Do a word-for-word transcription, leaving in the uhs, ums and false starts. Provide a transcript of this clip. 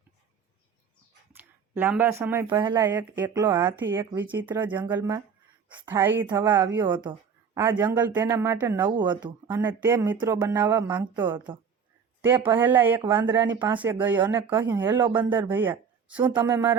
લાંબા સમય પહેલા, એક એકલો હાથી એક વિચિત્ર જંગલમાં સ્થાયી થવા આવ્યો હતો. આ જંગલ તેના માટે નવું હતું અને તે મિત્રો બનાવવા માંગતો હતો. તે પહેલા એક વાંદરાની પાસે ગયો અને કહ્યું, "હેલો બંદર ભૈયા, શું તમે મારા